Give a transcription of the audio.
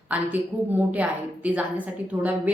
आणि ते खूप मोठे आहे, ते जाण्यासाठी थोडा वेळ.